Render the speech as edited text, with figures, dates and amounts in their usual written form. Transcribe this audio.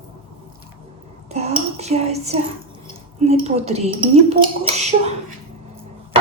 Так, яйця не потрібні поки що.